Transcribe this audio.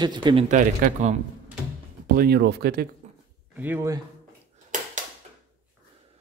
Пишите в комментариях, как вам планировка этой виллы.